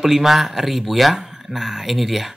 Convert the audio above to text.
5.000 ya. Nah, ini dia.